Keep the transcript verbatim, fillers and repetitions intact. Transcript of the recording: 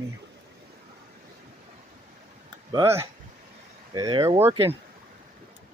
But they're working.